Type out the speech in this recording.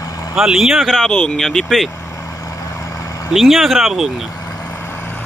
آ لیاں خراب ہو گئیاں دیپے، لیاں خراب ہو گئیاں۔